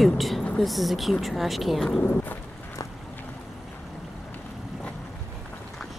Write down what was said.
Cute. This is a cute trash can.